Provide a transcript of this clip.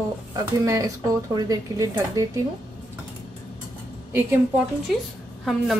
तो अभी मैं इसको थोड़ी देर के लिए ढक देती हूँ। एक इम्पॉर्टेंट चीज़, हम नमक।